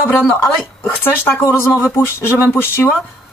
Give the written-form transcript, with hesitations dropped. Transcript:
Dobra, no ale chcesz taką rozmowę, żebym puściła?